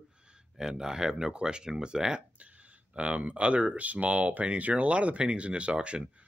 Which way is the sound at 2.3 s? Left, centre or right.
Right.